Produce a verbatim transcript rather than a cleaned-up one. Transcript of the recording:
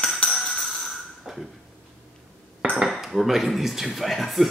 Poop. We're making these too fast.